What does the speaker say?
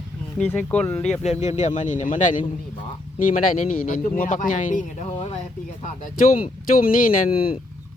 นี่ฉันก้นเรียบเรียบเรียบเรียบมานี่เนี่ย มันได้ใน จุ่มนี่บ่ นี่มาได้ในนี่ นี่ หัวบักใหญ่ ไว้ให้ปิ้งเด้อเฮ้ย ไว้ให้ปิ้งกับทอดเด้อ จุ่มนี่นั่น